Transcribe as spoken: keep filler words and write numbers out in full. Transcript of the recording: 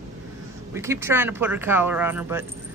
We keep trying to put her collar on her, but